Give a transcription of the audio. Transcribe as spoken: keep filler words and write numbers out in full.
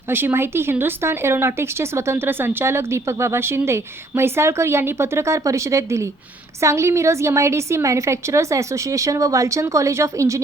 अशी माहिती हिंदुस्तान एरोनॉटिक्सचे स्वतंत्र संचालक दीपक बाबा शिंदे म्हैसाळकर यांनी पत्रकार परिषदेत दिली. Sangli Miraj M I D C manufacturers association व वालचंद college of engineering.